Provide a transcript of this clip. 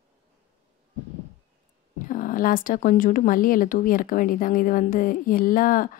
லாஸ்ட்டாக கொஞ்சோண்டு மல்லி இலை தூவி இறக்க வேண்டியதாங்க. இது வந்து எல்லா